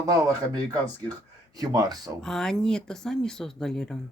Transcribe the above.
Аналог американських хімарсів. А они это сами создали Иран?